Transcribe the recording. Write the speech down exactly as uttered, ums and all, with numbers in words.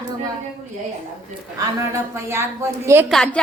ಆ ನೋಡಪ್ಪ, ಯಾರು ಬಂದಿ? ಏ ಕಜ್ಜ.